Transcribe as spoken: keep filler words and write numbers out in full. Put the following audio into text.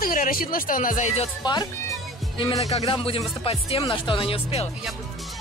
Говоря, рассчитывала, что она зайдет в парк, именно когда мы будем выступать с тем, на что она не успела. Я буду.